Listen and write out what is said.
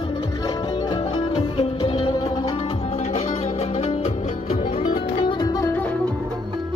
(no speech)